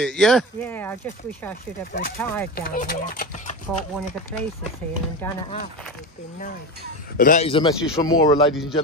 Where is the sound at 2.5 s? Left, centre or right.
Left.